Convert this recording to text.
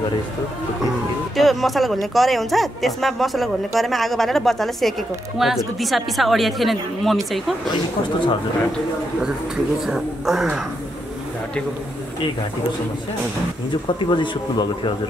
गरे जस्तो? त्यो मसला घोल्ने कराई हुन्छ, त्यसमा मसला घोल्ने कराईमा आगो बालेर बच्चालाई सेकेको। उहाँको दिशा पिसा अडिया थिएन मम्मी चाहिँको। अहिले कस्तो छ हजुर? हजुर ठिकै छ। घाँटीको समस्या। हिजो कति बजी सुत्नु भएको थियो हजुर?